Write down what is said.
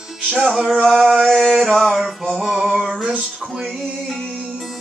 Shall ride our forest queen.